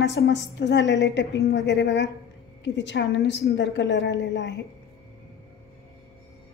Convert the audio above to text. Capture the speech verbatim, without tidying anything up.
असं मस्त झालेलं आहे टेपिंग वगैरे बघा, किती छान आणि सुंदर कलर आलेला आहे.